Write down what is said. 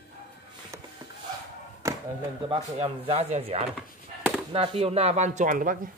Đây, lên cho bác em giá rẻ rẻ này. Na tiêu na van tròn các bác nhé.